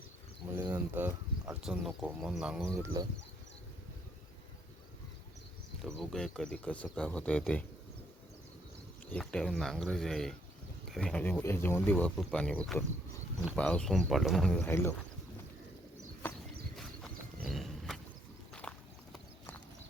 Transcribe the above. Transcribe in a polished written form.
म्हणजे नंतर अडचण नको म्हणून नांगरून घेतलं. तर बघूया कधी कसं काय होतं ते. एक टाईम नांगरायचं आहे, कारण याच्यामध्ये भरपूर पाणी होतं, पण पाऊस पण पडला म्हणून राहिलं.